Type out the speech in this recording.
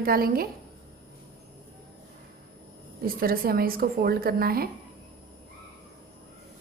निकालेंगे। इस तरह से हमें इसको फोल्ड करना है।